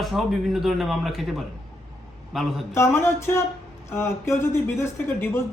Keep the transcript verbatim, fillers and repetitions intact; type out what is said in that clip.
সহ বিভিন্ন ধরনের মামলা খেতে পারেন। ভালো থাকবেন। তার মানে হচ্ছে আহ, কেউ যদি বিদেশ থেকে ডিভোর্স।